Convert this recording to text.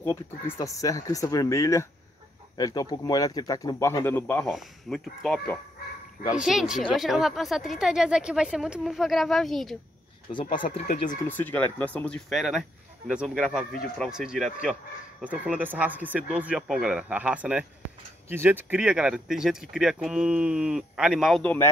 Compre com crista serra, crista vermelha. Ele tá um pouco molhado, que ele tá aqui no barro, andando no barro, ó. Muito top, ó. Galo gente, hoje nós vamos passar 30 dias aqui, vai ser muito bom pra gravar vídeo. Nós vamos passar 30 dias aqui no sítio, galera, que nós estamos de férias, né? E nós vamos gravar vídeo pra vocês direto aqui, ó. Nós estamos falando dessa raça aqui, Sedoso do Japão, galera. A raça, né? Que gente cria, galera. Tem gente que cria como um animal doméstico.